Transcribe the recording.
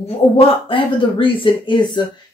Whatever the reason is.